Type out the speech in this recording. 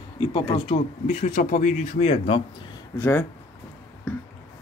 I po prostu myśmy co powiedzieliśmy jedno, że